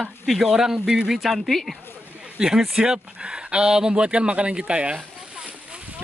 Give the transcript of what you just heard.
Tiga orang bibi cantik yang siap membuatkan makanan kita ya.